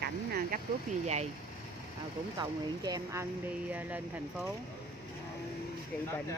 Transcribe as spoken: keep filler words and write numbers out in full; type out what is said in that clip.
Cảnh gấp rút như vậy, à, cũng cầu nguyện cho em Ân đi lên thành phố à, trị bệnh.